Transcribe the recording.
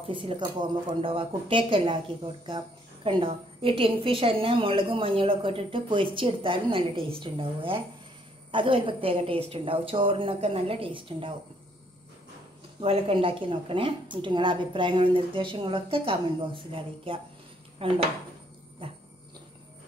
ഓഫീസിലൊക്കെ പോകുമ്പോൾ കൊണ്ടുപോകാം, കുട്ടികൾക്കെല്ലാം ആക്കി കൊടുക്കാം. കണ്ടോ, ഈ ടിൻ ഫിഷ് തന്നെ മുളകും മഞ്ഞളൊക്കെ ഇട്ടിട്ട് പൊരിച്ചെടുത്താലും നല്ല ടേസ്റ്റ് ഉണ്ടാവുമേ. അതും ഒരു പ്രത്യേക ടേസ്റ്റ് ഉണ്ടാവും. ചോറിനൊക്കെ നല്ല ടേസ്റ്റ് ഉണ്ടാവും. ഇതുപോലൊക്കെ ഉണ്ടാക്കി നോക്കണേ. എന്നിട്ട് നിങ്ങളെ അഭിപ്രായങ്ങളും നിർദ്ദേശങ്ങളൊക്കെ കമൻറ്റ് ബോക്സിൽ അറിയിക്കുക. കണ്ടോ.